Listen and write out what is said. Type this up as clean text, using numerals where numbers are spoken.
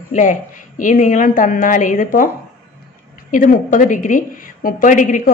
അല്ലേ? ഈ നീളം തന്നാൽ ഇത് 30 ഡിഗ്രി, 30 ഡിഗ്രിക്ക്.